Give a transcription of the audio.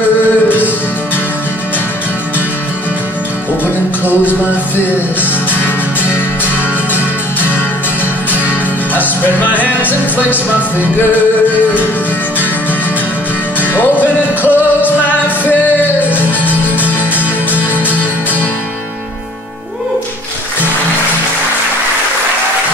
Open and close my fist. I spread my hands and flex my fingers. Open and close my fist.